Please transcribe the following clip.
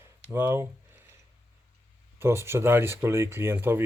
Wał. To sprzedali z kolei klientowi.